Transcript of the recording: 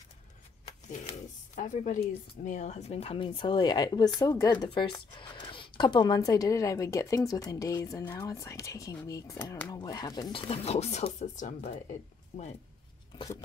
These. Everybody's mail has been coming so late. It was so good the first couple months I did it, I would get things within days, and now it's like taking weeks. I don't know what happened to the postal system, but it went.